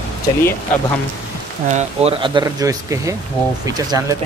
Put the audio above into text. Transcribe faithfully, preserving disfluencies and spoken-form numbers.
चलिए अब हम और अदर जो इसके हैं वो फीचर्स जान लेते हैं।